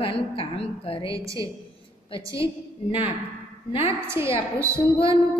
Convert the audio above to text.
કામ કરે છે. પછી નાક. નાક છે એ આપણું સૂંઘવાનું.